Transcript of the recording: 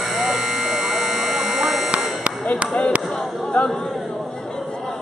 Hey, Duncan.